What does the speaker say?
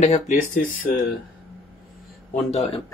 I have placed this on the